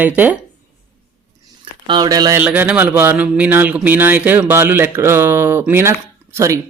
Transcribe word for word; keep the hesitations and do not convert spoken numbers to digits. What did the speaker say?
అయితే ఆవిడ ఎలా వెళ్ళగానే మళ్ళీ బాను మీనాలకు మీనా అయితే బాలు ఎక్కడ మీనా సారీ.